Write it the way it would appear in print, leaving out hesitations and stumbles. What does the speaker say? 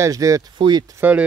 Esdőt fújt fölül.